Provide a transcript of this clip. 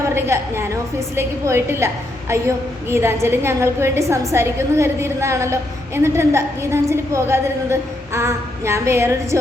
അപർണിക, ഞാൻ ഓഫീസിലേക്ക് പോയിട്ടില്ല. അയ്യോ, ഗീതാഞ്ജലി ഞങ്ങൾക്ക് വേണ്ടി സംസാരിക്കുമെന്ന് കരുതിയിരുന്നതാണല്ലോ. എന്നിട്ടെന്താ ഗീതാഞ്ജലി പോകാതിരുന്നത്? ആ, ഞാൻ വേറൊരു